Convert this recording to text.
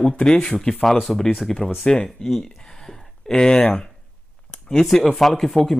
O trecho que fala sobre isso aqui para você, e esse eu falo que foi o que